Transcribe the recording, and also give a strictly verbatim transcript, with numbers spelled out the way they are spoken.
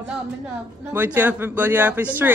No, me not. No, But you have to, but you have to straighten.